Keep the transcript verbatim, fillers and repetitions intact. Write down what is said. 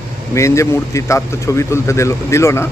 Main যে মূর্তি তার তো ছবি তুলতে দিল না।